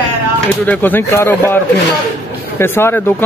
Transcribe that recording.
ایݙوں ݙیکھو سئیں کاروبار تھیندا۔ اے سارے دکان۔